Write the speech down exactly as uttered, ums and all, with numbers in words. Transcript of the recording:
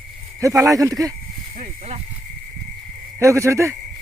হে, পালা এখান থেকে। হে, ওকে ছেড়ে দে।